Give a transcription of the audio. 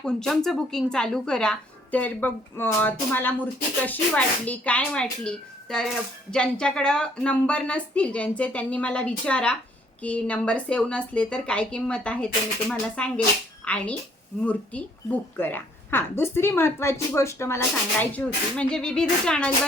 कुंचमचं booking चालू करा. तर बघ, तुम्हाला मूर्ती कशी वाटली, काय वाटली, तर ज्यांच्याकडं नंबर नसतील ज्यांचे, त्यांनी मला विचारा की नंबर सेव्ह नसले तर काय किंमत आहे, ते मी तुम्हाला सांगेल आणि मूर्ती बुक करा. हां, दुसरी महत्त्वाची गोष्ट मला सांगायची होती म्हणजे विविध चॅनलवर.